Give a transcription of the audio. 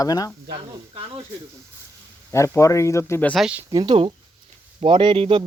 যাবে না। এর পরের ঈদত তুই বেচাইস, কিন্তু পরের ঈদত।